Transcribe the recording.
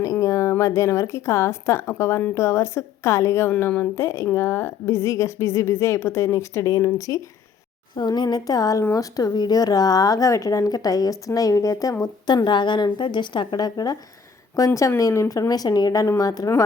ఇంకా మధ్యాహ్నం వరకు కాస్త ఒక 1-2 అవర్స్ ఖాళీగా ఉన్నామంతే. ఇంకా బిజీ బిజీ అయిపోతాయి నెక్స్ట్ డే నుంచి. సో నేనైతే ఆల్మోస్ట్ వీడియో రాగా పెట్టడానికి ట్రై చేస్తున్నా. ఈ వీడియో అయితే మొత్తం రాగానే ఉంటే జస్ట్ అక్కడక్కడ కొంచెం నేను ఇన్ఫర్మేషన్ ఇవ్వడానికి మాత్రమే.